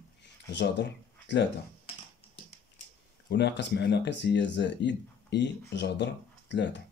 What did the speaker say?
جذر 3، وناقص مع ناقص هي زائد i جذر 3.